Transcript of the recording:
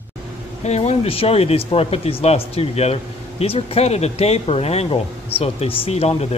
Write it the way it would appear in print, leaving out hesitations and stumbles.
Hey, I wanted to show you these before I put these last two together. These are cut at a taper, an angle, so that they seat onto the